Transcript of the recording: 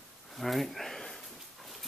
Alright.